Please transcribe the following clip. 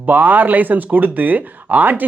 பார் licence கொடுத்து ஆட்சி.